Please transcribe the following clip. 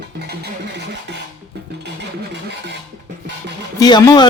ఈ అమ్మవారు.